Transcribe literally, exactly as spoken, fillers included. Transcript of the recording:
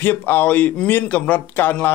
ភាពឲ្យមានកម្រិតកើនឡើង។